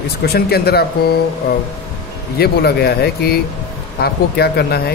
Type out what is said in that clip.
इस क्वेश्चन के अंदर आपको ये बोला गया है कि आपको क्या करना है।